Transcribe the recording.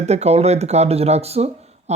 అయితే కౌలు రైతు కార్డు జిరాక్స్,